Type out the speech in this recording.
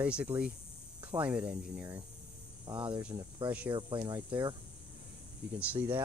Basically, climate engineering. There's a fresh airplane right there. You can see that.